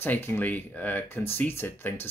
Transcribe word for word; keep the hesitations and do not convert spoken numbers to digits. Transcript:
Breathtakingly uh, conceited thing to